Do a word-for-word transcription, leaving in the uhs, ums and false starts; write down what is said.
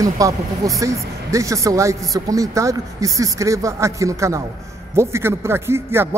No papo com vocês, deixa seu like, seu comentário e se inscreva aqui no canal. Vou ficando por aqui e aguardo.